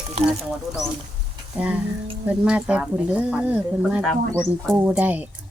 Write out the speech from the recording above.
จังหวัดอุดร จ้าเพิ่นมาแต่พุ่นเด้อเพิ่นมาบนปูได้